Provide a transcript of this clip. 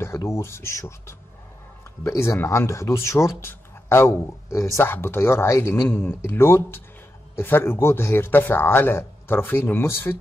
حدوث الشورت. يبقى إذا عند حدوث شورت أو سحب تيار عالي من ال load، فرق الجهد هيرتفع على طرفين ال MOSFET.